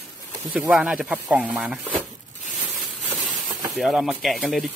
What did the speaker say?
รู้สึกว่าน่าจะพับกล่องมานะ เดี๋ยวเรามาแกะกันเลยดี